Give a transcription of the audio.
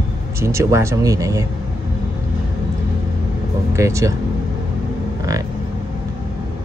9.300.000 anh em. Ok chưa? Đấy.